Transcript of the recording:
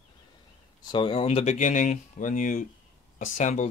So on the beginning, when you assemble